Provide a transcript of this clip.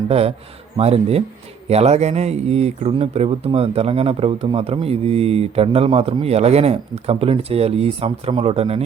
మారింది. ఎలాగైనా ఈ ఇక్కడున్న ప్రభుత్వం, తెలంగాణ ప్రభుత్వం మాత్రం ఇది టన్నల్ మాత్రం ఎలాగైనా కంప్లీట్ చేయాలి ఈ సంవత్సరంలోటనని.